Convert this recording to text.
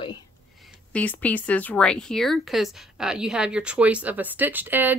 These pieces right here, because you have your choice of a stitched edge.